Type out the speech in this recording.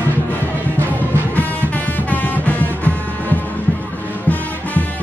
(no speech)